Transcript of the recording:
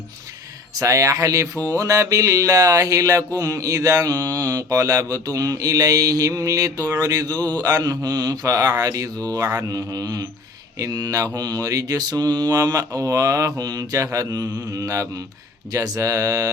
সায়াহলিফুনা বিল্লাহি লাকুম ইযা انقلبتم ইলাইহিম লিতু'রিযু আনহুম ফাআ'রিযু আনহুম ইন্নাহুম রিজসুন ওয়া মা'ওয়াহুম জাহান্নাম। জাযাআম।